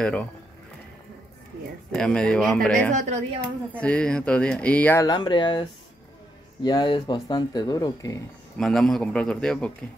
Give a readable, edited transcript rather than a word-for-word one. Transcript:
Pero ya me dio hambre. Tal vez otro día vamos a hacer. Sí, otro día. Y ya el hambre ya es bastante duro que mandamos a comprar tortilla porque.